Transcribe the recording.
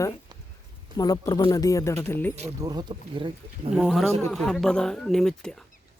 ಮಲಪ್ರಭಾ ನದಿಯ ದಡದಲ್ಲಿ ಮೊಹರಂ ಹಬ್ಬದ ನಿಮಿತ್ತ.